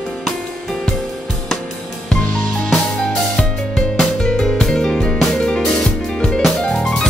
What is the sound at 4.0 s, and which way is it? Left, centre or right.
Music, centre.